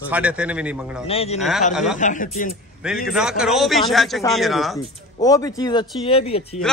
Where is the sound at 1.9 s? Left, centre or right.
Left.